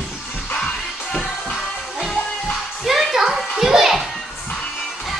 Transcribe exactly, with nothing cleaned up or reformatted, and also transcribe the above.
You don't do it.